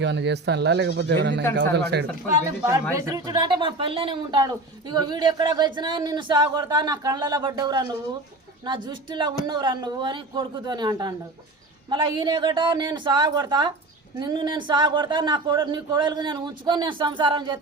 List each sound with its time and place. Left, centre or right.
0.0 s speech: right
2.9 s speech: centre